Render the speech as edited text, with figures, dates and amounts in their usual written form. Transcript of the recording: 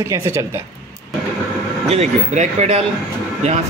कैसे चलता है। ये देखिए ब्रेक पेडल यहाँ से।